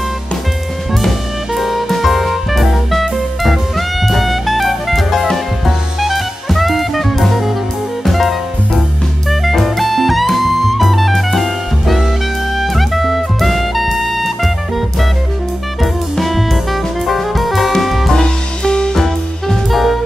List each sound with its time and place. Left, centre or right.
1.5 s music: centre
5.7 s jazz: centre
8.0 s music: centre
9.3 s jazz: centre
10.2 s music: centre
15.8 s music: centre
18.1 s music: centre
18.9 s music: centre